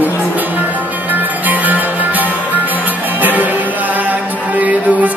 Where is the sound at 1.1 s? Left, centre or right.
Right.